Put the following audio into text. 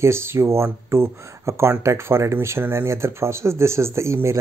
Case you want to contact for admission and any other process, this is the email.